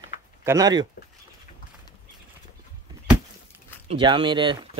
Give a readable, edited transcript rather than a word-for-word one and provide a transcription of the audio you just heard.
Canario. Ya mire.